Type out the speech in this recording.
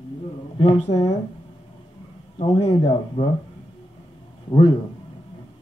You know what I'm saying? No handouts, bro. For real.